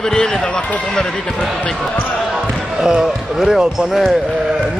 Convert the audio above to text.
Verjeli, da lahko to naredite pred to tekmo? Verjel ali pa ne.